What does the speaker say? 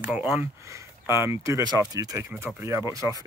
Bolt on. Do this after you've taken the top of the airbox off.